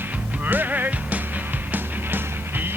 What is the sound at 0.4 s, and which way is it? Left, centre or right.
Music, right.